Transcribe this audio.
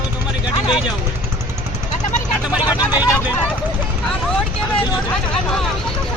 તમારી ગાડી લઈ જાઓ. તમારી ગાડી લઈ જાઓ બેન. આ રોડ કેવાય, રોડ.